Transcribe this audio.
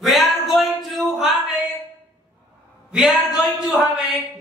We are going to have a